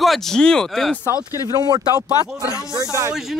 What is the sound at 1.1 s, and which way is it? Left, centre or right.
Speech, left.